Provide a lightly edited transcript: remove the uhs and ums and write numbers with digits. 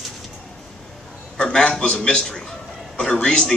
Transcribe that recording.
Her math was a mystery, but her reasoning